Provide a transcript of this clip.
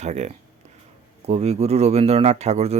থাকে। কবিগুরু রবীন্দ্রনাথ ঠাকুর।